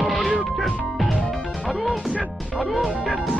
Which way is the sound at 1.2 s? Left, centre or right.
Left.